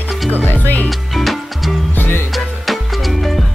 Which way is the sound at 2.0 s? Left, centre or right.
Left.